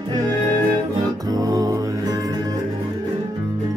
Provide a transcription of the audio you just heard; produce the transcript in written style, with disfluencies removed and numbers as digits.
Eva koe.